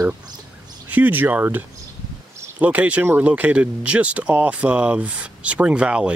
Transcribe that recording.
Huge yard. Location, we're located just off of Spring Valley.